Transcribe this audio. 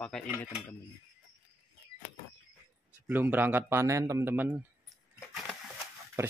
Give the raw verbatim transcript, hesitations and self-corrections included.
Pakai ini teman-teman. Sebelum berangkat panen teman-teman.